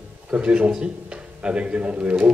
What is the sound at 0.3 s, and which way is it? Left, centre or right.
A man's voice, right.